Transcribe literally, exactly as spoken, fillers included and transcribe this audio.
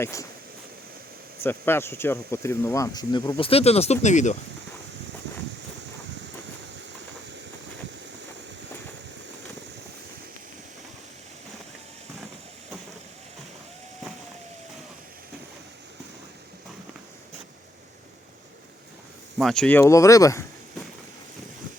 Це в першу чергу потрібно вам, щоб не пропустити наступне відео. Бачу, є улов риби.